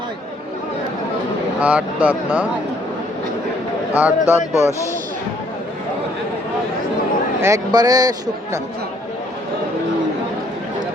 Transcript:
8 দাঁত না? 8 দাঁত বয়স, একবারে শুকনা।